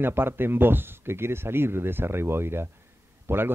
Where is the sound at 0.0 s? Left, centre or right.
Right.